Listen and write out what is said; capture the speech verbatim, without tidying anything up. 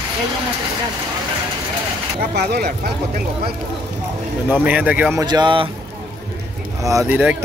Acá para dólar, palco tengo, palco. Bueno, mi gente, aquí vamos ya a directa.